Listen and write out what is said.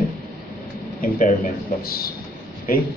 Impairment loss. Okay?